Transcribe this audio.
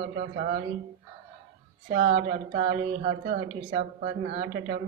48 7 48 7 8 56 8 8.